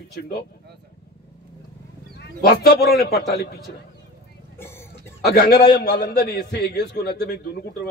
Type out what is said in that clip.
ఇచ్చిండో వస్తాపురంలో పట్టాలు ఇప్పించిన. ఆ గంగరాయం వాళ్ళందరినీ ఎస్సీ ఎగేసుకుని అయితే మేము దున్నుకుంటున్నాం.